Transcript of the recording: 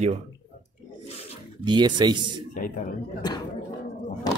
10-6. Ahí está.